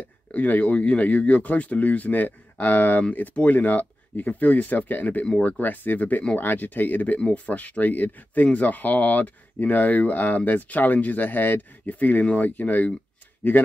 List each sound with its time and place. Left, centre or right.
0.3 s speech: left
7.2 s speech: left